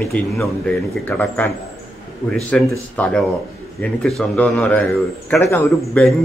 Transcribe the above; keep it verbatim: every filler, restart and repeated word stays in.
എനിക്ക് ഇന്നുണ്ട്. എനിക്ക് കിടക്കാൻ ഒരു സെൻറ്റ് സ്ഥലമോ എനിക്ക് സ്വന്തമെന്ന് പറയാൻ കിടക്കാൻ ഒരു ബെഞ്ച്.